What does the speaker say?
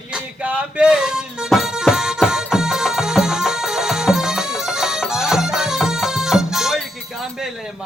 காம்பே இல்லை. கோழிக்கு காம்பே இல்லையம்மா.